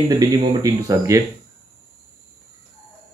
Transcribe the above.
The bending moment into subject.